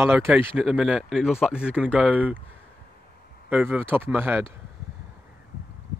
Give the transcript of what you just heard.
My location at the minute, and it looks like this is going to go over the top of my head.